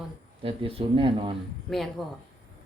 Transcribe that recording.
แต่ติดศูนย์แน่นอน แม่นพ่อ